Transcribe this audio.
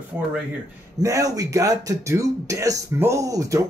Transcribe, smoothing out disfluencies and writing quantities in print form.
4 right here. Now we got to do decimals. Don't